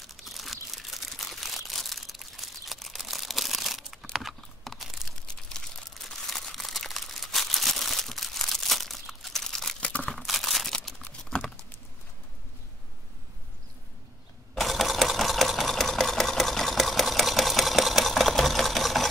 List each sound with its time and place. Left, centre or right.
0.2 s crumpling: centre
9.8 s crumpling: centre
10.1 s crumpling: centre
11.1 s typing: centre
14.5 s sewing machine: centre